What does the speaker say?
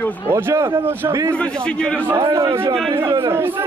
Hocam biz için geliyoruz. Aynen hocam, biz öyle.